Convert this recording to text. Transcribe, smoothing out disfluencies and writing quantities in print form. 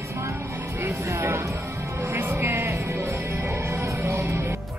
This one is brisket.